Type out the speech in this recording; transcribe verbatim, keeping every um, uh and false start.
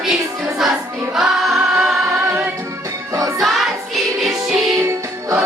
Пісню заспівай, козацькі вірші.